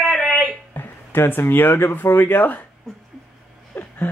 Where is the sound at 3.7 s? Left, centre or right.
Left.